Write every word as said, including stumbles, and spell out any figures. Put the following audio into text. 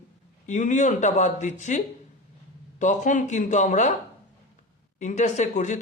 ইউনিয়নটা বাদ দিচ্ছি, তখন কিন্তু আমরা ইন্টারসেক্ট করছি।